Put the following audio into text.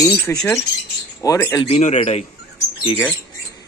Green Fisher और albino red आई, ठीक है।